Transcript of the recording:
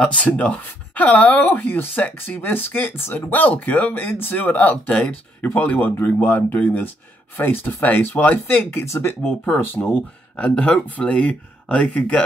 That's enough. Hello, you sexy biscuits, and welcome into an update. You're probably wondering why I'm doing this face to face. Well, I think it's a bit more personal, and hopefully I can get